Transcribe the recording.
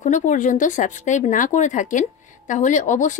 এখনও পর্যন্ত সাবস্ক্রাইব না করে থাকেন তাহলে অবশ্যই।